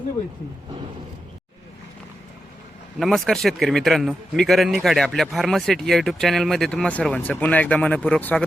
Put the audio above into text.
नमस्कार शेतकरी मित्रांनो, मी करण निखाडे आपल्या फार्मासेट या यूट्यूब चॅनलमध्ये तुम्हा सर्वांचं पुन्हा एकदा मनपूर्वक स्वागत.